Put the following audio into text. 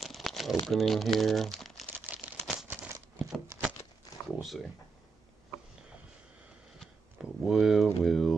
Opening here. We'll see. But we'll